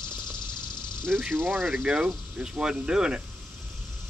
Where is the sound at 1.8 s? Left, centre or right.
Right.